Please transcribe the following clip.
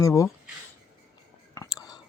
নিব।